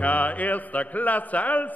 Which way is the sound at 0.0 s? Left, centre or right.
Left.